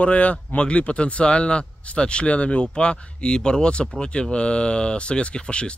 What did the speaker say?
Могли потенциально стать членами УПА и бороться против советских фашистов.